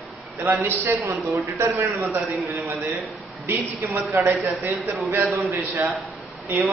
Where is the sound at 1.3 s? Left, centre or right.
Right.